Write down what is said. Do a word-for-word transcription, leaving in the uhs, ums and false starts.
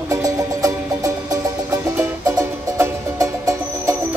(no speech)